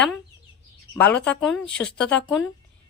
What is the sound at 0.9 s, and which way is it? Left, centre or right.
Speech, centre.